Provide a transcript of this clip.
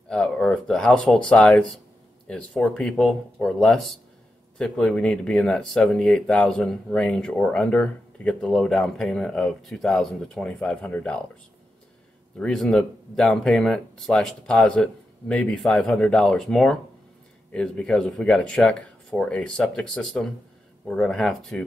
or if the household size is 4 people or less, typically we need to be in that 78,000 range or under to get the low down payment of $2,000 to $2,500. The reason the down payment slash deposit may be $500 more is because if we got a check for a septic system, we're going to have to